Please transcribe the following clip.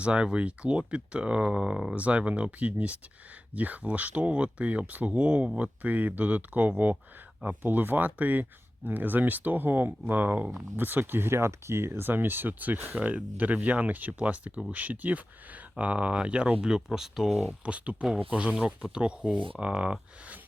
Зайвий клопіт, зайва необхідність їх влаштовувати, обслуговувати, додатково поливати. Замість того, високі грядки замість оцих дерев'яних чи пластикових щитів я роблю просто поступово кожен рок потроху.